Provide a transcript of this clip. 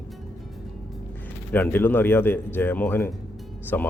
രണ്ടിലൊന്നറിയാതെ Jayamohan.